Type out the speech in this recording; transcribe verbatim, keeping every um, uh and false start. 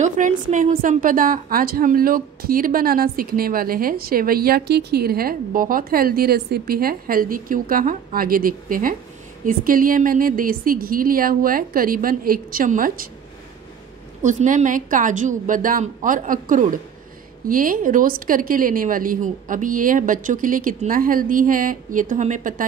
Hello friends, मैं हूं संपदा। आज हम लोग खीर बनाना सीखने वाले हैं। सेवैया की खीर है, बहुत हेल्दी रेसिपी है। हेल्दी क्यों कहा, आगे देखते हैं। इसके लिए मैंने देसी घी लिया हुआ है, करीबन एक चम्मच। उसमें मैं काजू, बादाम और अखरोट ये रोस्ट करके लेने वाली हूँ। अभी ये बच्चों के लिए कितना हेल्दी है ये तो हमें पता।